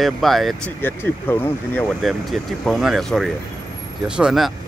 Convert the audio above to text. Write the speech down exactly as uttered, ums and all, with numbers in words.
Yɛbaa yɛte yɛte paw no nti ne yɛwɔ dɛm, nti yɛte paw no na yɛsɔreɛ. Nti yɛsɔre na.